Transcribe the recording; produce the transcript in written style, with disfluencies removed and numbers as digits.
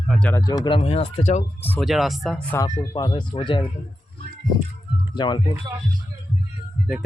আর যারা জৌগ্রাম হয়ে আসতে চাও, সোজা রাস্তা, শাহপুর পার হয়ে সোজা একদম জামালপুর। দেখতে।